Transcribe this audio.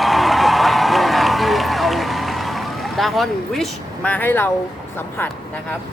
ด้วยนะที่เอา Dahon Wish มาให้เราสัมผัสนะครับ